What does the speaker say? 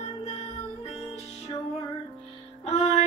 The lee shore. I